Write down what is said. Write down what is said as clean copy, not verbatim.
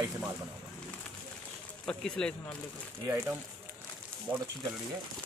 से माल बना हुआ है, पक्की सिलाई से माल देखो। ये आइटम बहुत अच्छी चल रही है।